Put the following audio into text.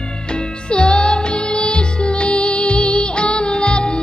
So release me and let